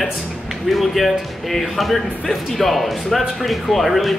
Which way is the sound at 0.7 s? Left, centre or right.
Centre.